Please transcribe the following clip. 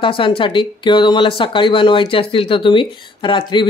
तासांसाठी किंवा तुम्हाला सकाळी बनवायचे असतील तर तुम्ही रात्री.